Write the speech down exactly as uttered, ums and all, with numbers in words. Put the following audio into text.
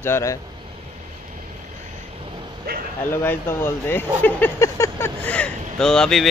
जा रहा है। हेलो गाइस तो बोल दे। तो अभी।